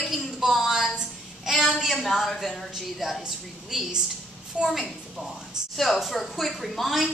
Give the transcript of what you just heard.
Breaking the bonds and the amount of energy that is released forming the bonds. So for a quick reminder,